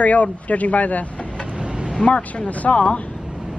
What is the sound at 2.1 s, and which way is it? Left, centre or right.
Speech, left.